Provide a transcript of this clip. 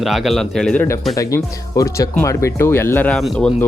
ಆಗಲ್ಲ ಅಂತ ಹೇಳಿದರೆ ಡೆಫಿನೆಟ್ ಆಗಿ ಅವರು ಚೆಕ್ ಮಾಡಿಬಿಟ್ಟು ಎಲ್ಲರ ಒಂದು.